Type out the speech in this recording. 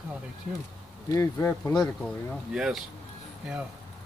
County too. He was very political, you know. Yes. Yeah.